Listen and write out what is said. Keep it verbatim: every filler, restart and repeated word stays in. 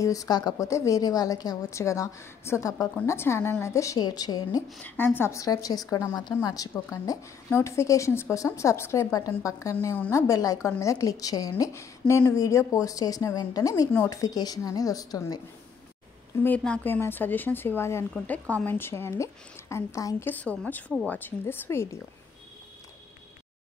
Use కాకపోతే వేరే వాళ్ళకి అవ్వచ్చు కదా. సో తప్పకుండా ఛానల్ని అయితే షేర్ చేయండి అండ్ సబ్స్క్రైబ్ చేసుకోవడం మాత్రం మర్చిపోకండి. నోటిఫికేషన్స్ కోసం సబ్స్క్రైబ్ బటన్ పక్కనే ఉన్న బెల్ ఐకాన్ మీద క్లిక్ చేయండి. నేను వీడియో పోస్ట్ చేసిన వెంటనే మీకు నోటిఫికేషన్ అనేది వస్తుంది. మీరు నాకు ఏమైనా సజెషన్స్ ఇవ్వాలి అనుకుంటే కామెంట్ చేయండి. And thank you so much for watching this video.